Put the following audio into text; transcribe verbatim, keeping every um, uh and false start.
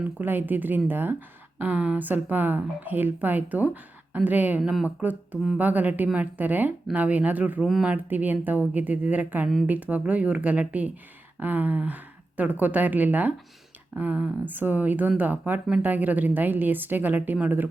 ಅನುಕೂಲ ಇದ್ದಿದ್ದರಿಂದ ಸ್ವಲ್ಪ ಹೆಲ್ಪ್ ಆಯಿತು. ಅಂದರೆ ನಮ್ಮ ಮಕ್ಕಳು ತುಂಬ ಗಲಾಟೆ ಮಾಡ್ತಾರೆ. ನಾವೇನಾದರೂ ರೂಮ್ ಮಾಡ್ತೀವಿ ಅಂತ ಹೋಗಿದ್ದಿದ್ದರೆ ಖಂಡಿತವಾಗ್ಲೂ ಇವ್ರ ಗಲಾಟೆ ತಡ್ಕೋತಾ ಇರಲಿಲ್ಲ. ಸೊ ಇದೊಂದು ಅಪಾರ್ಟ್ಮೆಂಟ್ ಆಗಿರೋದ್ರಿಂದ ಇಲ್ಲಿ ಎಷ್ಟೇ ಗಲಾಟೆ ಮಾಡಿದ್ರು.